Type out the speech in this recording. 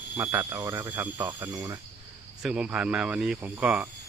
มาตัดเอานะไปทำตอกสนูนะ ซึ่งผมผ่านมาวันนี้ผมก็